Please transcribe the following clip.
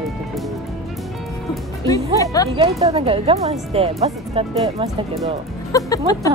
意外となんか我慢してバス使ってましたけど、もっと。